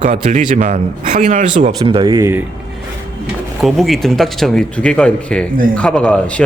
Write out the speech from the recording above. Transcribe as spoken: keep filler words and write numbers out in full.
들리지만 확인할 수가 없습니다. 이 거북이 등딱지처럼 이 두 개가 이렇게 네. 커버가 씌워.